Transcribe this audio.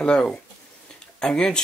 Hello, I'm going to